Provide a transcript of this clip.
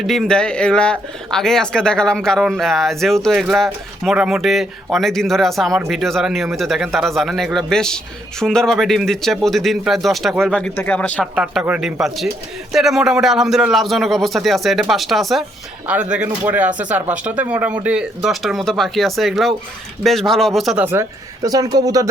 ডিম দেয়। এগুলা আগেই আজকে দেখালাম, কারণ যেহেতু এগুলা মোটামুটি অনেক দিন ধরে আছে, আমার ভিডিও যারা নিয়মিত দেখেন তারা জানেন এগুলা বেশ সুন্দরভাবে ডিম দিচ্ছে। প্রতিদিন প্রায় 10টা কোয়েল পাখির থেকে আমরা 7টা 8টা করে ডিম পাচ্ছি। তো এটা মোটামুটি আলহামদুলিল্লাহ লাভজনক অবস্থাতে আছে। এটা 5টা আছে, আর দেখেন উপরে আছে 4-5টাতে, মোটামুটি 10টার মতো পাখি আছে। এগুলাও বেশ ভালো অবস্থাতে আছে। তো চলুন কবুতর।